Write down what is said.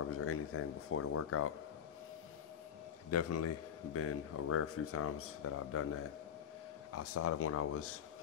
Or anything before the workout. Definitely been a rare few times that I've done that outside of when I was